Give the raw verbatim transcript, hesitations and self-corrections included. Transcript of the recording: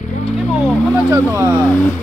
でも浜ちゃんのは。